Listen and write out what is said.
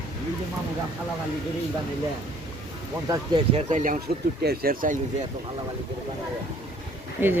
এই যে মামুরা ফালাফালি করে বানাইলে 50 টাকা শেয়ার চাইলে, এখন 70 টাকা শেয়ার চাইলো যে এত ফালাফালি করে বানাইলে। এই যে।